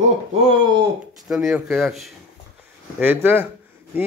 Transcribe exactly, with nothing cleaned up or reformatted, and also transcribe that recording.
О, о, Читани елка якши. Это.